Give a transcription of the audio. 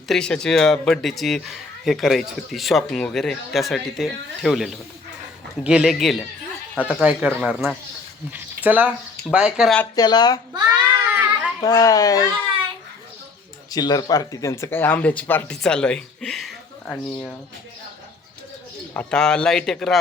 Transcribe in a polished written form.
त्रिशाची बड्डेची हे करायची होती शॉपिंग वगैरे, त्यासाठी ते ठेवलेलं होतं. गेले गेले, आता काय करणार ना. चला, बाय करा आत्याला. बाय. चिल्लर पार्टी त्यांचं काय, आंब्याची पार्टी चालू आहे. आणि आता लाईट एक.